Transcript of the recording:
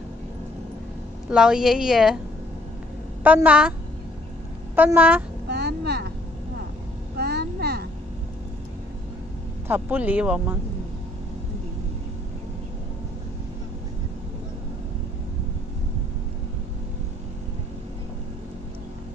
老爷爷，斑马，斑马，斑马，斑马，他不理我们。